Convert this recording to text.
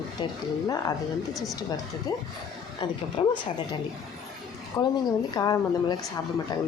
முட்டை இருக்கு இல்லைங்களா, அது வந்து ஜஸ்ட்டு வறுத்தது. அதுக்கப்புறமா சதடலி. குழந்தைங்க வந்து காரம் அந்த அளவுக்கு சாப்பிட மாட்டாங்க.